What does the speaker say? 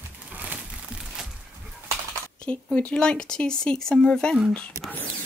Okay, would you like to seek some revenge?